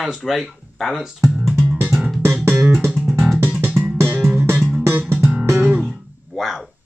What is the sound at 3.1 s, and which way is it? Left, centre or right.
Music, centre.